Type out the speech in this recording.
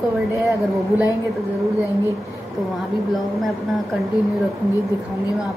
Birthday है, अगर वो बुलाएंगे तो ज़रूर जाएंगे। तो वहाँ भी ब्लॉग मैं अपना कंटिन्यू रखूँगी, दिखाऊंगी मैं।